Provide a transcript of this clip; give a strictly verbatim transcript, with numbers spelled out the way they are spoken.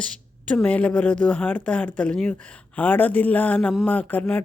ಅಷ್ಟು ಮೇಲೆ ಬರೋದು ಹಾಡ್ತಾ ಹಾಡ್ತಲ್ಲ. ನೀವು ಹಾಡೋದಿಲ್ಲ ನಮ್ಮ ಕರ್ನಾಟಕ.